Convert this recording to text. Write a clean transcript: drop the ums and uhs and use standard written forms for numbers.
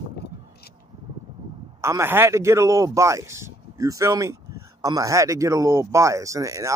I'ma have to get a little biased. You feel me? I'ma have to get a little biased. And